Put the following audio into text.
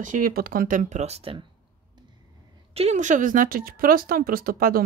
Siebie pod kątem prostym. Czyli muszę wyznaczyć prostą, prostopadłą